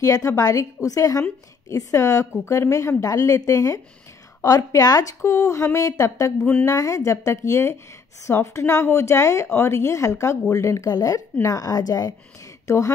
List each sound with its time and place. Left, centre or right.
0.0 s a woman's voice: left
2.3 s a woman's voice: left
5.2 s a woman's voice: left
12.6 s a woman's voice: left